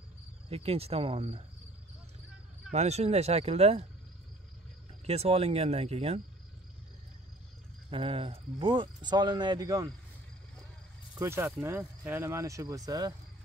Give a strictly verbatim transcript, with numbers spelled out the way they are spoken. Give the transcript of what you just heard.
Ikkinchi tomonini mana shunday shaklda kesib olingandan keyin bu solinadigan ko'chatni, ya'ni mana shu bo'lsa.